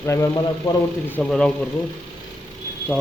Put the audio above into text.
Primer মারার পরবর্তী কিছু আমরা রং করব। তো।